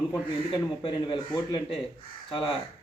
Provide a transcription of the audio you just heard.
అనుకుంటున్నాం. ఎందుకంటే 32,000 కోట్లు అంటే చాలా.